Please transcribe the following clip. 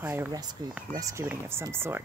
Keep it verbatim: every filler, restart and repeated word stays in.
Rescue, rescuing of some sort.